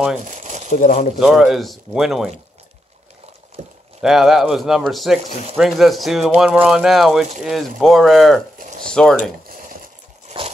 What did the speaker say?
Still got 100%. Zora is winnowing. Now that was number 6, which brings us to the one we're on now, which is Borer sorting.